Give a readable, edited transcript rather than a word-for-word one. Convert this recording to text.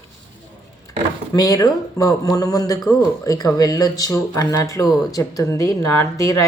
మీరు మునుముందుకు ఇక వెళ్ళొచ్చు అన్నట్లు చెప్తుంది. Not the.